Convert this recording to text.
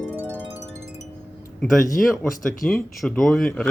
Дає ось такі чудові.